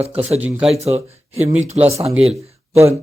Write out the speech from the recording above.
कसं जिंकायचं हे मी तुला सांगेल, पण.